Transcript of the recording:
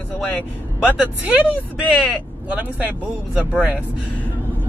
Away. But the titties bit, well, let me say boobs or breasts.